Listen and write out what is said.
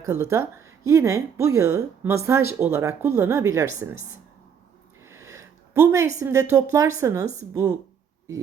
Da yine bu yağı masaj olarak kullanabilirsiniz. Bu mevsimde toplarsanız bu